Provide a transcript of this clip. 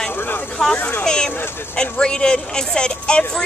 The cops came and raided and said every